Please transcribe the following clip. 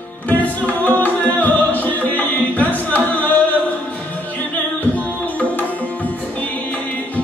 بسوز عاشقی قسم که دل.